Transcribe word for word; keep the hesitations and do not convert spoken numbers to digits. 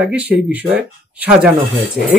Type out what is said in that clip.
লাগে সেই বিষয়ে সাজানো হয়েছে।